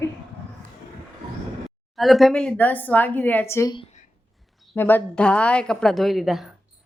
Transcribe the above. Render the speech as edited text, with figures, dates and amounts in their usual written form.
હાલો family, 10 વાગી રહ્યા છે. મેં બધાએ કપડાં ધોઈ લીધા.